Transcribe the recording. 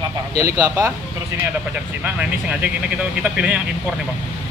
Kelapa. Jeli kelapa. Terus ini ada pacar Cina. Nah, ini sengaja kita pilih yang impor nih, Bang.